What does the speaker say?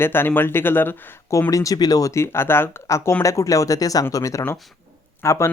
आणि multi colour कोंबडींची पिलं होती. आता कोंबड्या कुठल्या होत्या ते सांगतो मित्रांनो. आपण.